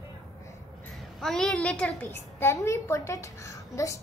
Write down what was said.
Only a little piece. Then we put it on the